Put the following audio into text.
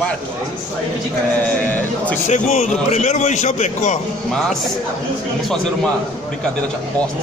Parque. Segundo, primeiro vou em Chapecó. Mas vamos fazer uma brincadeira de apostas.